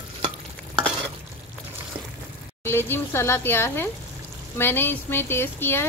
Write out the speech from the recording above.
कलेजी मसाला तैयार है। मैंने इसमें टेस्ट किया है।